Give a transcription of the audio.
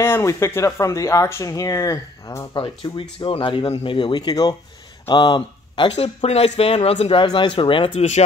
And we picked it up from the auction here probably 2 weeks ago, not even, maybe a week ago. Actually, a pretty nice van, runs and drives nice. We ran it through the shop.